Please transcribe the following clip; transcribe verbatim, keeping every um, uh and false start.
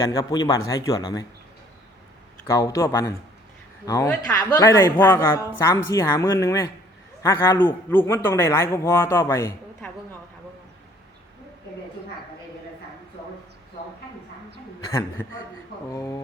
กันกับผู้ใหญ่บ้านสายจวดเหรอไหมเก่าตัวปานนั้นเอา เออถามเบิ่ง รายได้พ่อก็สามสี่ห้าหมื่นหนึงไหมหาค่าลูกลูกมันต้องได้หลายกว่าพ่อต่อไป เออถามเบิ่งเอาถามเบิ่งเอา แต่แม่สุภาพก็ได้เดือนละสามสองสองพันสามพัน นั่น โอ้